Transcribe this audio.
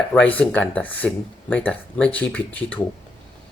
ไร้ซึ่งการตัดสินไม่ชี้ผิดชี้ถูก